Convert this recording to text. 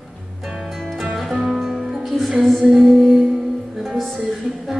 O que fazer pra você ficar?